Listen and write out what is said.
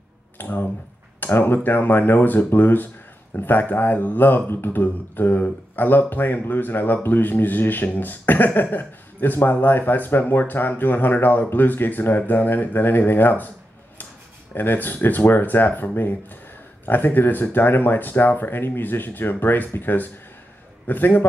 I don't look down my nose at blues. In fact, I love the blues. I love playing blues, and I love blues musicians. It's my life. I spent more time doing $100 blues gigs than I've done than anything else. And it's where it's at for me. I think that it's a dynamite style for any musician to embrace, because the thing about